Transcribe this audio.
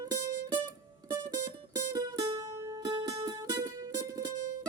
(no speech)